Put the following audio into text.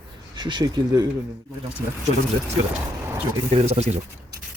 Şu şekilde ürünümüz.